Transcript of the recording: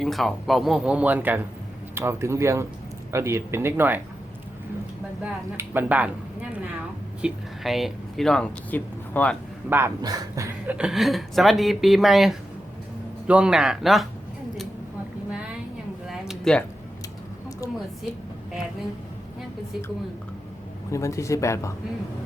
กินข้าวเว้าม่วหัวมวนกันเอาถึงเรื่องอดีตเป็นเด็กน้อย บ้านๆนะ บ้าน ย่ำหนาว ๆคิดให้พี่น้องคิดฮอดบ้าน สวัสดีปีใหม่ล่วงหน้าเนาะ นั่นดิหอดปีไม้ยังหลายมือ เตี้ย มันก็มือ18นึงยังเป็น10กว่ามือ วันนี้วันที่18ป่ะ อืม